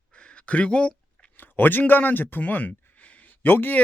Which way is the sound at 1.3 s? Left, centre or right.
Left.